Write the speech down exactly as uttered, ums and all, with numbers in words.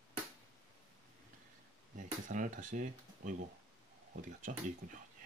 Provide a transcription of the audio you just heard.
예, 계산을 다시, 어이구, 어디 갔죠? 여기 있군요. 예.